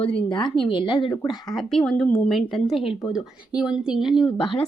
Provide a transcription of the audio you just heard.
ನೀವು ಎಲ್ಲದರಲ್ಲೂ ಕೂಡ ಹ್ಯಾಪಿ ಒಂದು ಮೂಮೆಂಟ್ ಅಂತ ಹೇಳ್ಬೋದು. ಈ ಒಂದು ತಿಂಗಳಲ್ಲಿ ನೀವು ಬಹಳ.